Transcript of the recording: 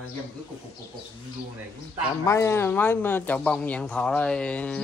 Dầm cứ cục cục cục cục luôn này cũng tan. Mấy chậu bông Vạn Thọ đây.